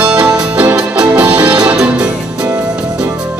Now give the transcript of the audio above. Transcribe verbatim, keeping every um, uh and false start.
(no speech)